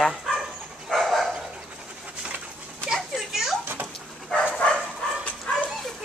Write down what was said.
Yes, you do.